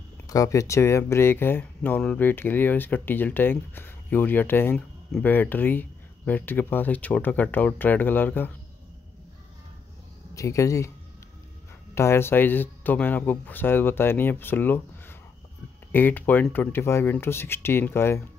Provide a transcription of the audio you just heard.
काफ़ी अच्छे है। ब्रेक है नॉर्मल ब्रेक के लिए। और इसका diesel tank, urea tank, battery, battery के पास एक छोटा cutout red colour का, ठीक है जी। टायर साइज तो मैंने आपको शायद बताया नहीं है, सुन लो, 8.25 × 16 का है।